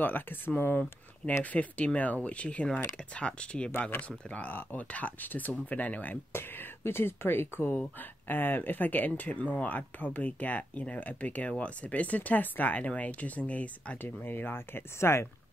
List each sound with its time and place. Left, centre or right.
0.0 s speech: left; by 3.7 s centre
4.3 s speech: left
6.3 s speech: left
14.0 s speech: left